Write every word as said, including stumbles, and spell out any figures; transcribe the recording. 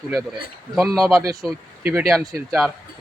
তুলে ধরে। ধন্যবাদের সহিত টিভিটেন শিলচর।